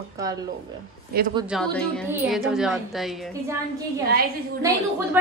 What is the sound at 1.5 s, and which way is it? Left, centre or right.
A woman's voice, centre.